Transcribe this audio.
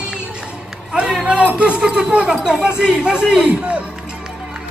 Allez, maintenant, tout ce que tu peux maintenant, vas-y, vas-y.